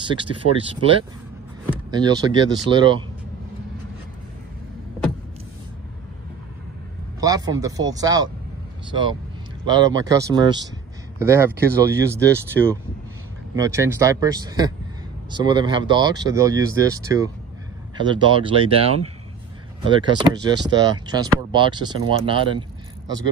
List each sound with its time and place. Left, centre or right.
0.0 s speech: centre
7.2 s speech: centre
9.7 s speech: centre